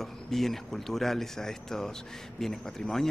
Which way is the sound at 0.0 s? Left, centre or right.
Centre.